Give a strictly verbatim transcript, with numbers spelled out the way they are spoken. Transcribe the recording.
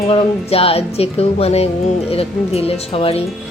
গরম যা যে কেউ মানে এরকম দিলে সবারই।